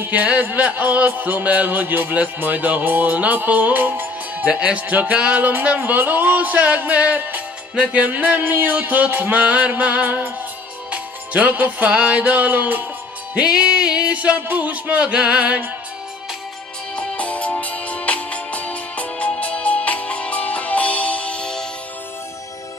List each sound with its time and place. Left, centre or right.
0.0 s music: right
4.5 s music: right
4.8 s music: right
5.1 s music: right
8.1 s music: right
9.4 s music: right
13.3 s music: centre
16.9 s music: left